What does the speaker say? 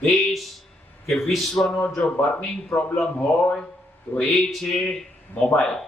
દેશ કે વિશ્વનો જો બર્નિંગ પ્રોબ્લેમ હોય તો એ છે મોબાઈલ.